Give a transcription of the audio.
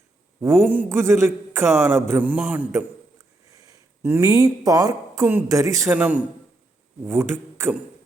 ஓங்குதலுக்கான பிரம்மாண்டம். நீ பார்க்கும் தரிசனம் ஒடுக்கம்.